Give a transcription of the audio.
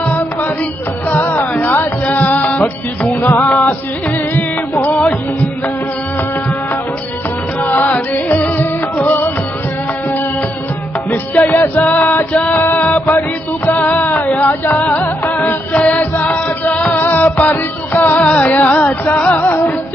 परितुकायाच्या. भक्ती गुणासी मोहीन. निश्चय साचा परितुकायाचा. निश्चय साचा परितुकायाचा.